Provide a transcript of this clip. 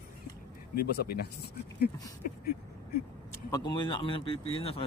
Hindi ba sa Pinas? Pag umuwi na kami ng Pilipinas,